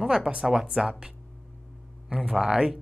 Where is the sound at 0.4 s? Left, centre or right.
Centre.